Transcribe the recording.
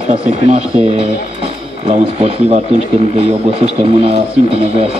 Asta se cunoaște la un sportiv atunci când îi obosește mâna, simte nevoia să